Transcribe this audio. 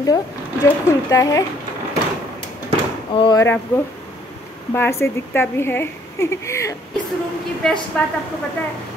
जो खुलता है और आपको बाहर से दिखता भी है। इस रूम की बेस्ट बात आपको पता है?